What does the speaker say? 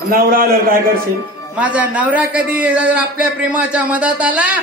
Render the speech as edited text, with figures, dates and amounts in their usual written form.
नवरा आल्यावर काय करशील? माझा नवरा कधी जर आपल्या प्रेमाच्या मधात आला.